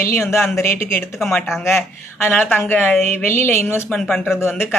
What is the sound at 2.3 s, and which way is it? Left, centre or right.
A woman's voice, left.